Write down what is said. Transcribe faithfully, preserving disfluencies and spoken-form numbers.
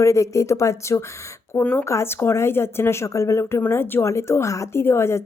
দেখতেই তো পাচ্ছ, কোনো কাজ করাই যাচ্ছে না। সকালবেলা উঠে মনে হয় জলে তো হাতই দেওয়া যাচ্ছে।